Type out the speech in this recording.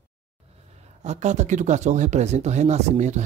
A Carta aqui do Castelo representa o renascimento.